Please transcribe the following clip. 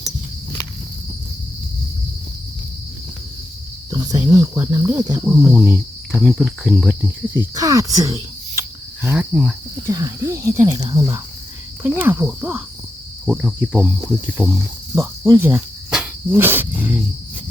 ต้องใส่มือขวดน้ำเด้อจ้ะ โอ้ หมู่นี่ ถ้ามันเพิ่นขึ้นเบิดนี่คือสิ ขาดเสย ขาดนี่วะ จะหายเด้ เฮ็ดจังได๋ล่ะเฮาบ่าว เพิ่นยาวโพดบ่ ขุดเอาขี้ปม คือขี้ปม บ่ อุ้ยสินะ อุ้ย นี่